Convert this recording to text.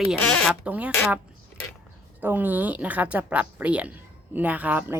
ลี่ยนนะครับ ตรงเนี้ยครับ ตรงนี้นะครับจะปรับเปลี่ยนนะครับใน